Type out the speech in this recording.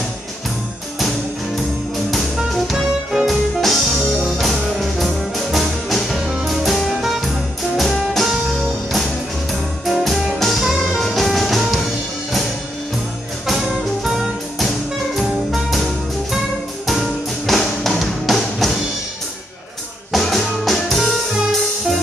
(no speech)